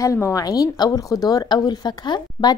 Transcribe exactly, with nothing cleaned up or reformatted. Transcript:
المواعين أو الخضار أو الفاكهة. بعد.